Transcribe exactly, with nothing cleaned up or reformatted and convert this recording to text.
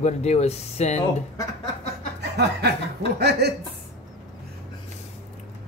I'm gonna do is send. Oh. What?